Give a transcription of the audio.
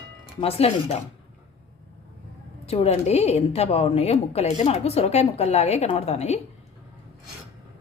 మసలనిద్దాం. చూడండి ఎంత బాగున్నాయో ముక్కలు అయితే మనకు సొరకాయ ముక్కల్లాగే కనబడుతున్నాయి.